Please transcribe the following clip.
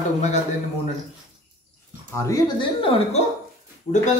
උම්ම එකක් දෙන්න මූණට. හරියට දෙන්න ඕනේ කෝ. උඩ.